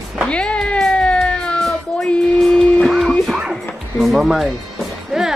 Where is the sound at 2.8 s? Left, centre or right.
Centre.